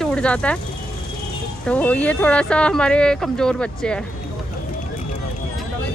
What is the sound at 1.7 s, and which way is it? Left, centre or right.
Speech, centre.